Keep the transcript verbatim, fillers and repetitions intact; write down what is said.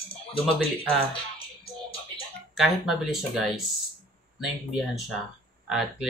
Dumabili, ah, kahit mabilis siya guys, naintindihan siya at clear.